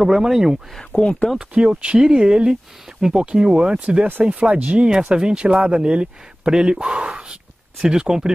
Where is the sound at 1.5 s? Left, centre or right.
Right.